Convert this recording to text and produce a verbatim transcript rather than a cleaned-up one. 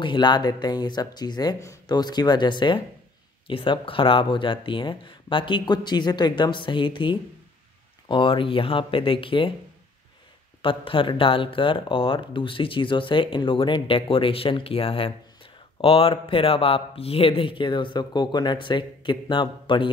हिला देते हैं ये सब चीज़ें, तो उसकी वजह से ये सब ख़राब हो जाती हैं। बाकी कुछ चीज़ें तो एकदम सही थी। और यहाँ पे देखिए पत्थर डालकर और दूसरी चीज़ों से इन लोगों ने डेकोरेशन किया है। और फिर अब आप ये देखिए दोस्तों, कोकोनट से कितना बढ़िया।